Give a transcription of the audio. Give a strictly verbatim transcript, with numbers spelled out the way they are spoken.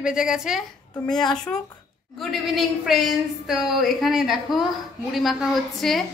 বেজে গেছে, তো মেয়ে আসুক। Good evening friends, তো এখানে দেখো মুড়ি মাখা হচ্ছে।